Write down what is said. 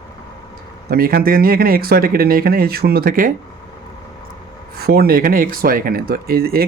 তো আমি এখান থেকে নিয়ে এখানে এক্স ওয়াইটা কেটে নিয়ে এখানে এই 0 থেকে 4 নিয়ে এখানে এক্স ওয়াই এখানে, তো এই।